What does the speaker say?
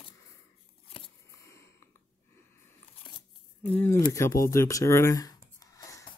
Yeah, there's a couple of dupes already.